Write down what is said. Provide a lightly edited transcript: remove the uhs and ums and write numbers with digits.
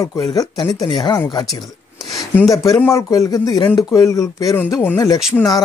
கோயில்கள் தனித்தனியாக நமக்கு காட்சிக்கிறது. இந்த பெருமாள் கோயிலுக்கு வந்து இரண்டு கோயில்களுக்கு பேர் வந்து ஒன்று லட்சுமி.